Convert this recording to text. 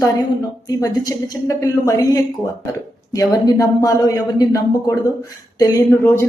ఉన్నాం. ఈ మధ్య చిన్న చిన్న పిల్లలు మరీ ఎక్కువ. ఎవరిని నమ్మాలో ఎవరిని నమ్మకూడదో తెలియని రోజులు.